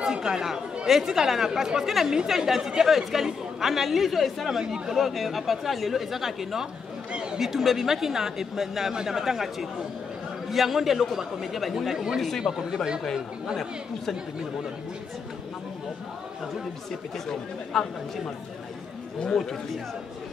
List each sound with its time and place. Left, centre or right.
0.0 s a woman's voice: centre
7.1 s a sound: right
7.3 s a woman's voice: centre
17.3 s speech: centre